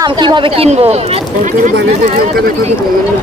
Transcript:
কিভাবে কিনবো? সরকার, বাংলাদেশ সরকারের কথা বলেন।